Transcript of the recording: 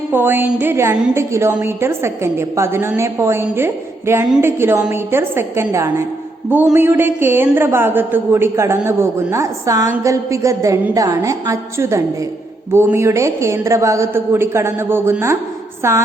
.2 kilometre second. 11.2 kilometre second ആണ്. ഭൂമിയുടെ കേന്ദ്രഭാഗത്തുകൂടി കടന്നുപോകുന്ന സാങ്കല്പിക ദണ്ഡാണ് അച്ചുതണ്ട്. ഭൂമിയുടെ കേന്ദ്രഭാഗത്തുകൂടി കടന്നുപോകുന്ന